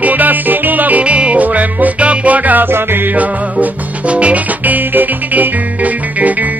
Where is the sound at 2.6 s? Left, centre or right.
Right.